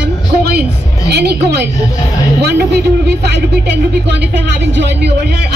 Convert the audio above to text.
Coins, any coin, 1 rupee, 2 rupee, 5 rupee, 10 rupee coin if you're having, join me over here.